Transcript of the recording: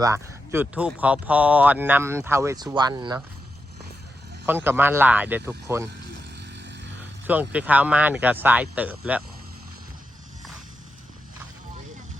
ว่าจุดธูปขอพรนำท้าวเวสสุวรรณเนาะ คนก็มาหลายเด้อทุกคน ช่วงเจ๊ขาวมานี่ก็สายเติบแล้ว